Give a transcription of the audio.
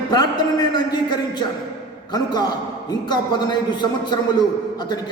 ప్రార్థన నేను అంగీకరించాను కనుక ఇంకా 15 సంవత్సరములు అతనికి.